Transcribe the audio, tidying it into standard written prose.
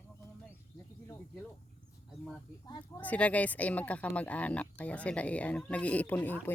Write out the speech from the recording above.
Sila guys ay magkakamag-anak kaya sila ay ano, nag-iipon-ipon.